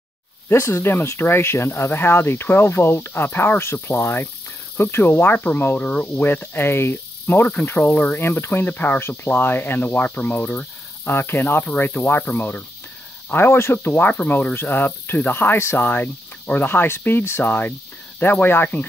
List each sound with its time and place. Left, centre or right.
0.5 s speech: left; by 6.2 s centre
6.2 s speech: left
13.9 s speech: left
15.9 s speech: left